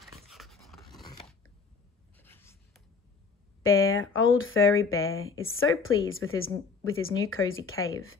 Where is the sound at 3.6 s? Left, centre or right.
Left.